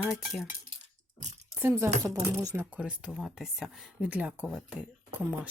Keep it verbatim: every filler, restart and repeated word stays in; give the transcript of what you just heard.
Цим засобом можна користуватися, відлякувати комашок.